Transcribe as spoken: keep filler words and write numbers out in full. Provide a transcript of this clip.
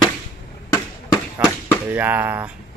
Rồi thì à,